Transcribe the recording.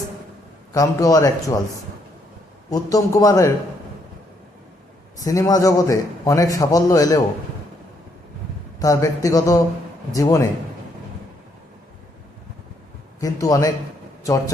Come to our actuals. উত্তম কুমারের cinema জগতে অনেক সাফল্য এলেও তার ব্যক্তিগত জীবনে কিন্তু অনেক চর্চা।